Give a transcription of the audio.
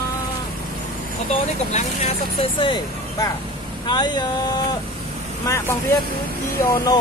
ម៉ូតូនេះកម្លាំង 50cc បាទហើយម៉ាករបស់វាគឺ Giono។